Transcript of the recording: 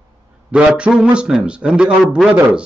They are true Muslims and they are brothers.